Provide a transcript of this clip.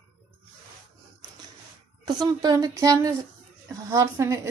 Kızım böyle kendi harfini.